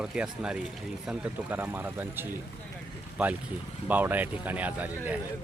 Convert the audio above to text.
वरती असणारी ही संत तुकाराम महाराजांची पालखी बावडा या ठिकाणी आज आलेली आहे.